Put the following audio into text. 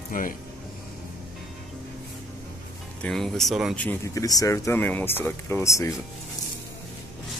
Aí. Tem um restaurantinho aqui que ele serve também, vou mostrar aqui pra vocês, ó.